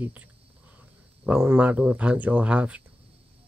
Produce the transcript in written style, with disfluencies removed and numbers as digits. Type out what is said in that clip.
و اون مردم 57.